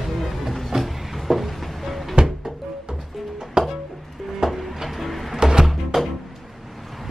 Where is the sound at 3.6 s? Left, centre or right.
Right.